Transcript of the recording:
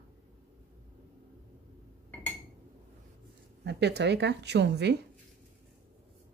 Na pia tutaweka chumvi.